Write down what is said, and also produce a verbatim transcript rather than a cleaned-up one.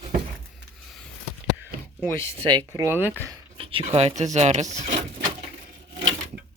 Ось цей кролик. Чекайте зараз.